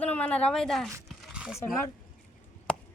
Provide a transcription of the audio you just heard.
మన రవైదా. నడు.